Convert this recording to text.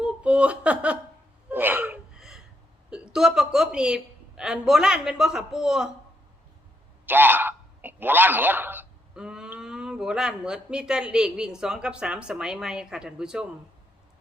ปู เออ ตัวประกบนี่อันโบราณแม่นบ่ค่ะปู จ้าโบราณเหมือน โบราณหมดมีแต่เลขวิ่ง2กับ3สมัยใหม่ค่ะท่านผู้ชม